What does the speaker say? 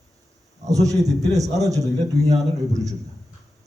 Associated Press aracılığıyla dünyanın öbür ucunda.